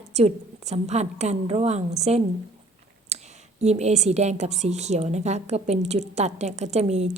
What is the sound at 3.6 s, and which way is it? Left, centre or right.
A woman's voice, right.